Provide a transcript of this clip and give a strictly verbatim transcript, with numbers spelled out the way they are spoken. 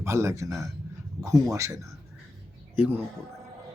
ভাল লাগছে না, ঘুম আসে না, এগুলো করবেন।